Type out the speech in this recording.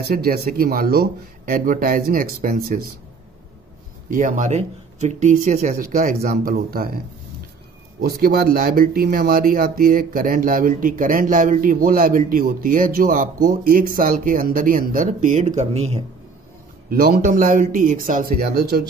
Asset जैसे कि मान लो एडवर्टाइजिंग एक्सपेंसेस, ये हमारे फिक्टिशियस एसेट का एग्जाम्पल होता है। उसके बाद लायबिलिटी में हमारी आती है current liability. Current liability वो लायबिलिटी होती है जो आपको एक साल के अंदर ही अंदर पेड करनी है। Long term liability एक साल से ज्यादा।